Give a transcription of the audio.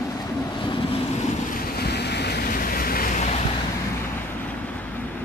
(no speech)